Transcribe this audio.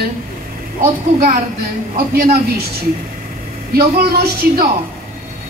Od pogardy, od nienawiści i o wolności do.